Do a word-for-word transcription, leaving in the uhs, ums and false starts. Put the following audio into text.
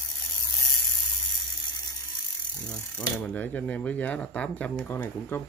Rồi, con này mình để cho anh em với giá là tám trăm nha. Con này cũng có.